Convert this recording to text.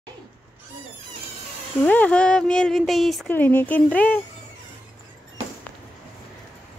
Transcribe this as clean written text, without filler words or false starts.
ओहो, मेलबिन त स्कुल हिँडेको रे।